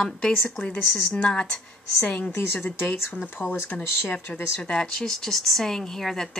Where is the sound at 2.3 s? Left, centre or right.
Left.